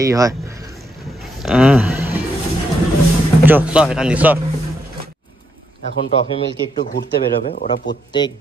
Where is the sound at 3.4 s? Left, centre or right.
Centre.